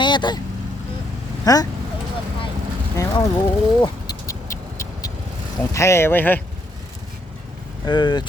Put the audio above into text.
เต้ ฮะ โอ้โห ของแท้เว้ยเฮ้ย เออ